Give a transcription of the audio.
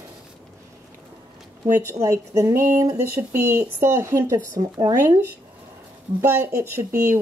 Which, like the name, this should be still a hint of some orange, but it should be